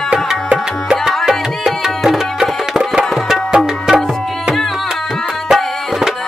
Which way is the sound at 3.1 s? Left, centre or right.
Centre.